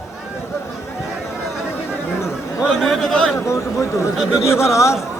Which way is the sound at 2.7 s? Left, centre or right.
Centre.